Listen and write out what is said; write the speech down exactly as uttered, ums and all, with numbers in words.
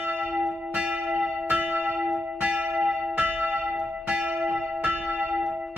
(no speech)